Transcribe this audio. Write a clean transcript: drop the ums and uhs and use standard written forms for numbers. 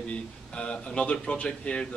Maybe another project here,